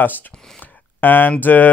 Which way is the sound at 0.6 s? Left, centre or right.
Left.